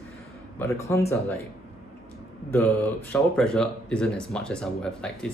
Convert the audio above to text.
But the cons are like, the shower pressure isn't as much as I would have liked it.